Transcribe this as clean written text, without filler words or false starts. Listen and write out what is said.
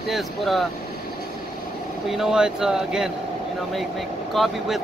This, but you know what? Again, you know, may God be with.